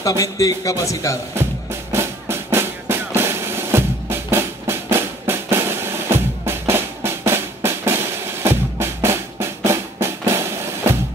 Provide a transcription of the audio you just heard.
Altamente capacitada.